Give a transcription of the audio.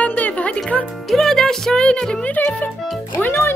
Efe, hadi kalk. Yürü hadi aşağı inelim, yürü Efe. Oyun.